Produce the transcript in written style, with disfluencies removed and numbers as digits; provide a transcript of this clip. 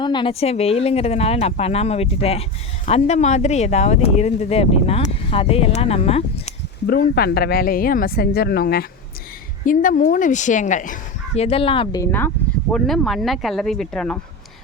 நினச்சேன், வெயிலுங்கிறதுனால நான் பண்ணாமல் விட்டுட்டேன். அந்த மாதிரி ஏதாவது இருந்தது அப்படின்னா அதையெல்லாம் நம்ம ப்ரூன் பண்ணுற வேலையையும் நம்ம செஞ்சிடணுங்க. இந்த 3 விஷயங்கள் எதெல்லாம் அப்படின்னா, ஒன்று மண்ணை கிளறி விட்டுறணும்.